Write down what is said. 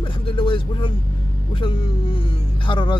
الحمد لله واش نحرر.